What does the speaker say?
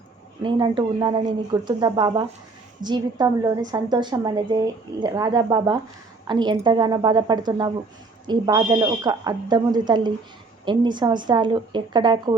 నేనంటూ ఉన్నానని నీకు గుర్తుందా బాబా? జీవితంలోని సంతోషం అనేది రాదా బాబా అని ఎంతగానో బాధపడుతున్నావు. ఈ బాధలో ఒక అర్థముంది తల్లి. ఎన్ని సంవత్సరాలు ఎక్కడ.